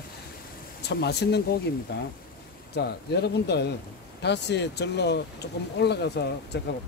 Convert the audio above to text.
참 맛있는 고기입니다. 자, 여러분들 다시 절로 조금 올라가서 제가.